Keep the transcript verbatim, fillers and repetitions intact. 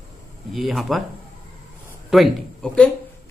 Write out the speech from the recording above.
ये यहाँ पर ट्वेंटी, ओके।